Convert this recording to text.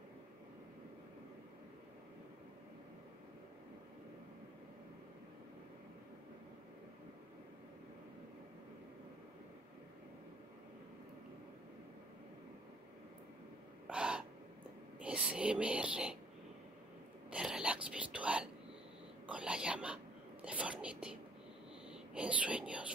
ASMR de relax virtual con la llama de Fortnite en sueños.